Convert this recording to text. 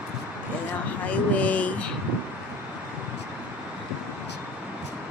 Yan ang highway.